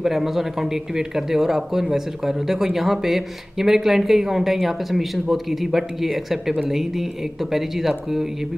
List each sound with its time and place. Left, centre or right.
0.0 s speech: centre